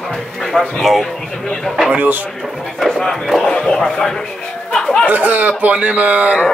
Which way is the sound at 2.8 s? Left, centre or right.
Centre.